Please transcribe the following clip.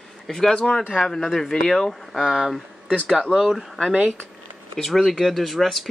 If you guys wanted to have another video, this gutload I make is really good. There's